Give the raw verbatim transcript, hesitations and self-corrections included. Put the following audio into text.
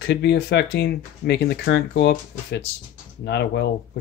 Could be affecting making the current go up if it's not a well put.